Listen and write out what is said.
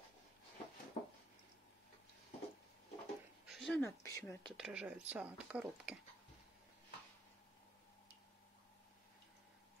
Что за надпись у меня тут отражаются? А, от коробки.